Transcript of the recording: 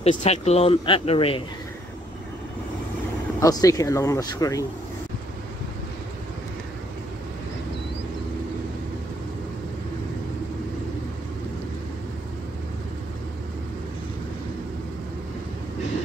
It's tagged along at the rear. I'll stick it along the screen.